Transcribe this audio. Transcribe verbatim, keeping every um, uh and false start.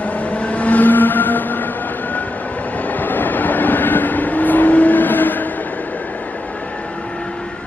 (no speech)